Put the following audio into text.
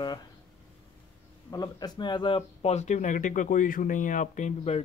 मतलब इसमें as a positive negative का कोई इशू नहीं है, आप कहीं भी।